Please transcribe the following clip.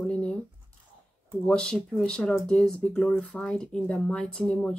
Holy name. We worship you, Ancient of Days, be glorified in the mighty name of